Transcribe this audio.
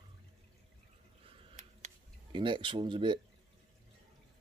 Your next one's a bit